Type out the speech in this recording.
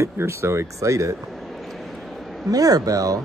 You're so excited. Marabelle.